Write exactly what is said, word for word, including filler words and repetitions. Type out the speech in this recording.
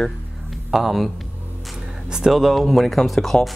Um, still though, when it comes to call